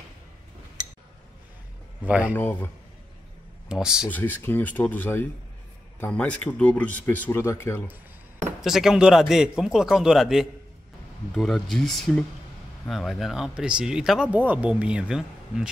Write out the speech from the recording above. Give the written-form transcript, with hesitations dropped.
Vai. Da nova. Nossa. Os risquinhos todos aí. Tá mais que o dobro de espessura daquela. Então você quer um douradê? Vamos colocar um douradê. Douradíssima. Ah, vai dar uma prestígio. E tava boa a bombinha, viu? Não.